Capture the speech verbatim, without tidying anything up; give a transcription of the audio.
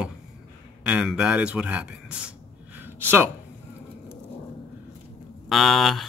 And that is what happens. So, uh,